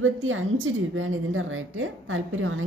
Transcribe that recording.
25 രൂപയാണ് ഇതിന്റെ റേറ്റ്. താല്പര്യമാണെങ്കിൽ.